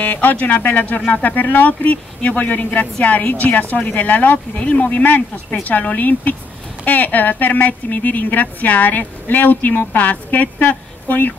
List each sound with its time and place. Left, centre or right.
0.0 s speech: left